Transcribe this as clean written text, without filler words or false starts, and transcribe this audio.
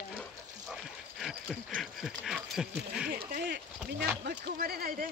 大変、大変。みんな巻き込まれないで。